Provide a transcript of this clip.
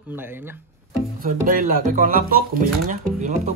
Này anh em nhé. Rồi đây là cái con laptop của mình em nhé. Cái laptop.